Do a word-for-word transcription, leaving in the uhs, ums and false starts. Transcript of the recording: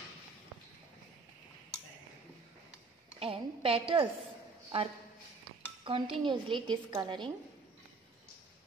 And petals are continuously discoloring.